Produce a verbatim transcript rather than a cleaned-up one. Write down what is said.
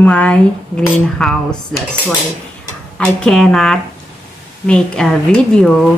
My greenhouse. That's why I cannot make a video.